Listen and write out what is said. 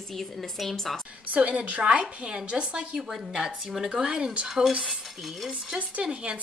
These in the same sauce. So in a dry pan, just like you would nuts, you want to go ahead and toast these just to enhance